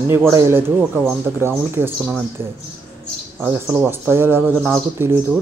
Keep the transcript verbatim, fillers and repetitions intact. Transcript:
అన్నీ కూడా వేయలేదు, ఒక వంద గ్రాములకి వేసుకున్నాను అంతే. అది అసలు వస్తాయో లేదో నాకు తెలియదు.